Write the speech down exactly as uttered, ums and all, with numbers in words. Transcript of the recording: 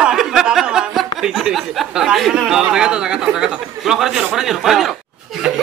জায়গা তো জায়গা তো জায়গা তো করে দিও, করে দিও, করে দিও।